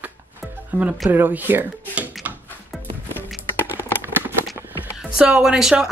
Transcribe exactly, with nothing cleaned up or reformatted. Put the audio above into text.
I'm gonna put it over here. So when I show,